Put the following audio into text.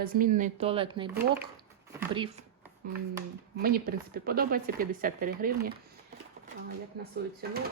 Змінний туалетний блок, бріф. Мені, в принципі, подобається, 53 гривні. Як на свою ціну.